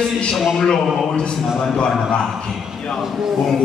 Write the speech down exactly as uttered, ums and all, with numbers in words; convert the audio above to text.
Sisho ngomlomo ukuthi singabantwana bakhe.